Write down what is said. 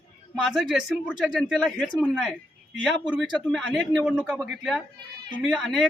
माझं जयसिंगपूरच्या जनतेला हेच म्हणणं आहे की यापूर्वीच्या तुम्ही अनेक निवडणुका बघितल्या, तुम्ही अनेक.